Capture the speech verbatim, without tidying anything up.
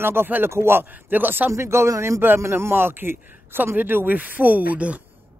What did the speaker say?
I go for a little walk. They got something going on in Birmingham Market. Something to do with food.